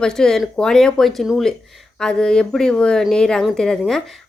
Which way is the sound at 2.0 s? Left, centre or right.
Centre.